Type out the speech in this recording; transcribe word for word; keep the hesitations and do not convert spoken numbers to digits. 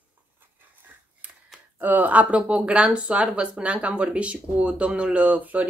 Uh, apropo, Grand Soir, vă spuneam că am vorbit și cu domnul Florin.